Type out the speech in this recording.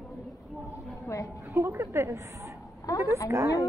Where? Look at this. Look at this guy.